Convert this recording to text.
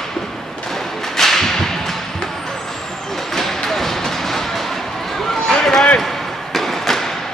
Shoot it, Riley.